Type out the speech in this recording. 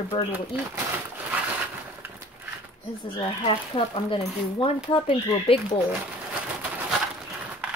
Bird will eat. This is a half cup. I'm going to do 1 cup into a big bowl.